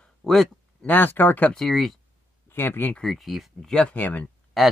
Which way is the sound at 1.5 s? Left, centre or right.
Centre.